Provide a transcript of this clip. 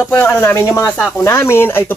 Ito po yung ano namin, yung mga sako namin. Ay, ito.